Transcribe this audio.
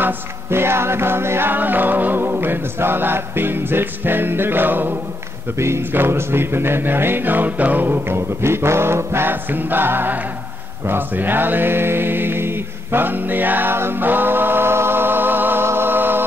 The alley from the Alamo, when the starlight beams its tender glow. The beans go to sleep and then there ain't no dough for the people passing by. Across the alley from the Alamo.